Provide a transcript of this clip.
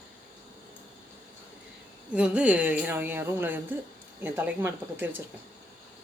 இது வந்து என் ரூமில் வந்து என் தலைக்கு மாட்டு பக்கத்துலேயே வச்சுருப்பேன்.